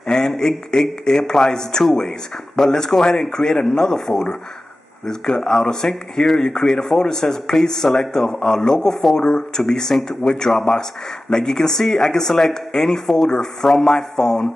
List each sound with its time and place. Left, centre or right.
0.0 s a sound: centre
0.3 s speech: centre
9.1 s speech: centre